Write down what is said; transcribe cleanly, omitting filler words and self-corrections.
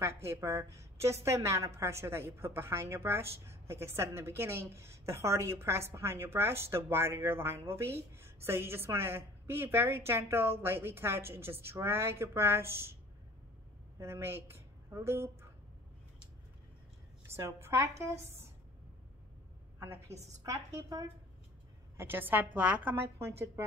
Paper, just the amount of pressure that you put behind your brush. Like I said in the beginning, the harder you press behind your brush, the wider your line will be. So you just want to be very gentle, lightly touch, and just drag your brush. I'm going to make a loop. So practice on a piece of scrap paper. I just have black on my pointed brush.